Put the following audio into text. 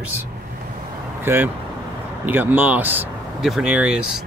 Okay, you got moss, different areas.